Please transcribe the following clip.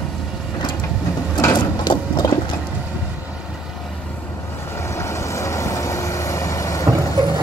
(no speech)